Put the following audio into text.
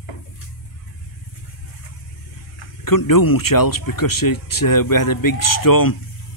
Couldn't do much else because we had a big storm.